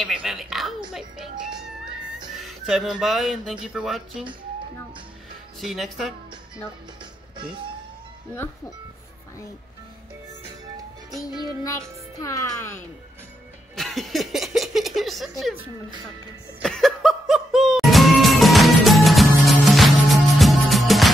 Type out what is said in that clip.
Favorite movie. Ow, my finger. So everyone, bye, and thank you for watching. No. See you next time. No. Please? No. Fine. See you next time. You're such a motherfuckers.